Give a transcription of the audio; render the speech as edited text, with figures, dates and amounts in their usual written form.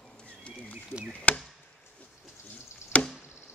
(no speech)